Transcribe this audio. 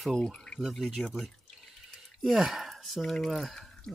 Full, lovely jubbly. Yeah, so.